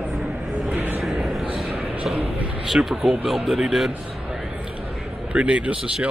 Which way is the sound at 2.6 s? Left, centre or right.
Centre.